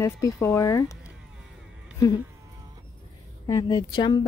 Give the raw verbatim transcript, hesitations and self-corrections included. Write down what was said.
This before. And the jumbo.